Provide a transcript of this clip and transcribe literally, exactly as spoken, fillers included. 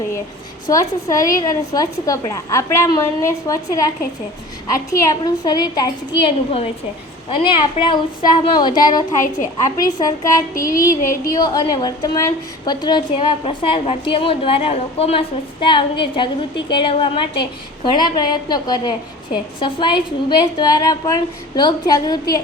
જોઈએ. સ્વચ્છ શરીર અને સ્વચ્છ કપડાં આપણા મનને સ્વચ્છ રાખે છે. આથી આપણું શરીર તાજગી અનુભવે છે અને આપણા ઉત્સાહમાં વધારો થાય છે. આપણી સરકાર ટીવી, રેડિયો અને વર્તમાન પત્રો જેવા પ્રસાર માધ્યમો દ્વારા લોકોમાં સ્વચ્છતા અંગે જાગૃતિ કેળવવા માટે ઘણા પ્રયત્નો કરે છે. સફાઈ ઝુંબેશ દ્વારા પણ લોકજાગૃતિ.